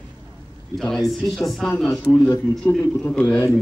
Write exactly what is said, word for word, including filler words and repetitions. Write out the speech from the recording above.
Itarahisisha sana shughuli za kiuchumi kutoka wilayani.